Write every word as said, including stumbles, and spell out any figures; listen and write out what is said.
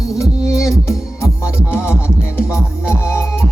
นธรรมชาติแห่งบ้านนา